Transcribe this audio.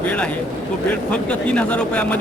Bed आहे तो bed फक्त 3000 रुपयामध्ये.